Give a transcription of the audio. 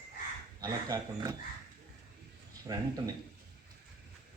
అలా కాకుండా ఫ్రంట్ని.